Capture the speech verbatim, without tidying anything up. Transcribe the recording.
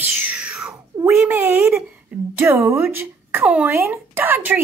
We made Dogecoin dog treats.